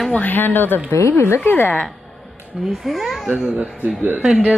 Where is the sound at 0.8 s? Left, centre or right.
Left.